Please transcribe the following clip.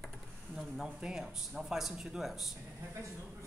Não, não tem else, não faz sentido else. Repete de novo.